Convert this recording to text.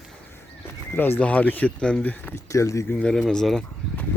Biraz daha hareketlendi ilk geldiği günlere nazaran.